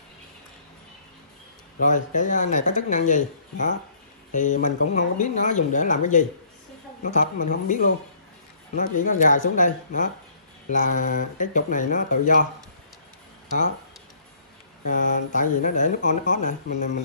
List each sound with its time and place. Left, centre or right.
1.9 s speech: left
14.9 s speech: left